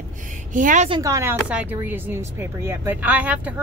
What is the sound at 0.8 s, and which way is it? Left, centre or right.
A woman's voice, centre.